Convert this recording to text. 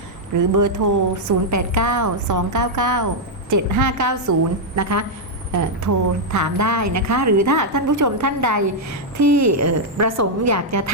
หรือเบอร์โทร 089-299-7590 นะคะ โทรถามได้นะคะ หรือถ้าท่านผู้ชมท่านใดที่ประสงค์อยากจะ